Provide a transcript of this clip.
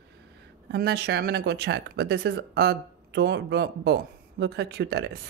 I'm not sure. I'm gonna go check, but this is adorable. Look how cute that is.